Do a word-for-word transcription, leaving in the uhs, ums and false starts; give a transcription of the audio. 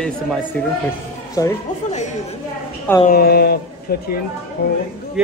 Is my student. Sorry. What phone are you using? Uh, thirteen Pro.